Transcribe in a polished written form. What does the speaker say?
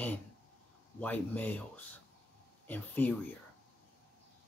White males, inferior.